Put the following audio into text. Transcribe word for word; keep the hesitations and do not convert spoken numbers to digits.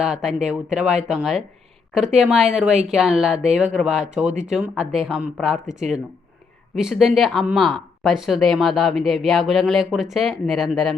തന്റെ ഉത്തരവാദിത്തങ്ങൾ കൃത്യമായി നിർവഹിക്കാനുള്ള ദൈവകൃപ ചോദിച്ചും അദ്ദേഹം പ്രാർത്ഥിച്ചിരുന്നു. വിശുദ്ധന്റെ അമ്മ പരിശുദ്ധ മാതാവിന്റെ വ്യാകുലങ്ങളെക്കുറിച്ച് നിരന്തരം.